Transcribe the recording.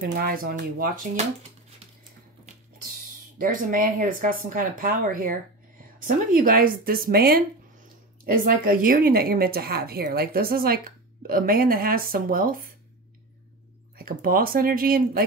Eyes on you, watching you. There's a man here that's got some kind of power here. Some of you guys, this man is like a union that you're meant to have here. Like, this is like a man that has some wealth, like a boss energy, and like